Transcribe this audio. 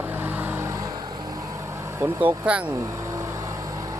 ฝนตกทั้ง